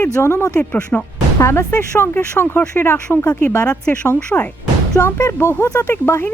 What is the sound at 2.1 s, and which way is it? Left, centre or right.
Speech, left.